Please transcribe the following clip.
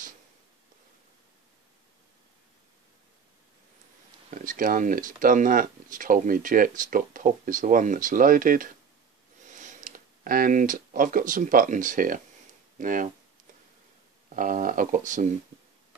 It's gone, it's done that, it's told me gx.pop is the one that's loaded. And I've got some buttons here. Now, I've got some